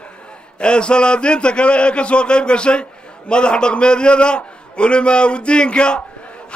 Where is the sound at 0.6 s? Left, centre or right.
Left.